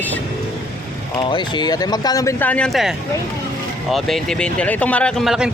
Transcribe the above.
Okay, si ate. Magkano bentahan niyan, te? 20. Oh, 20-20 lang. Itong malaking